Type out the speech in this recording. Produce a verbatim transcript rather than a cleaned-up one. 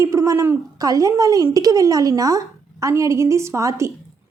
ఇప్పుడు మనం కళ్యాణ్ వాళ్ళ ఇంటికి వెళ్ళాలినా అని అడిగింది స్వాతి.